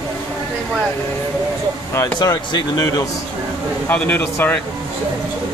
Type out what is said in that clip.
Doing work. Right, Tarek's eating the noodles. How are the noodles, Tarek?